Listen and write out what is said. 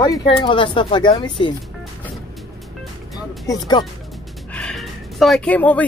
Why are you carrying all that stuff like that? Let me see. He's gone. So I came over